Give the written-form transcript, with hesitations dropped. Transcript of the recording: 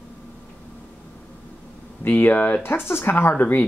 The text is kind of hard to read.